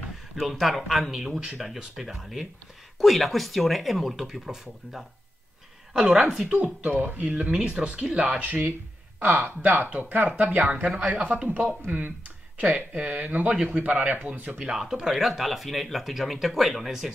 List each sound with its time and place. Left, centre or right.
0.4 s speech: centre
6.5 s speech: right; by 8.2 s centre
8.2 s speech: right
11.9 s speech: right
14.7 s speech: centre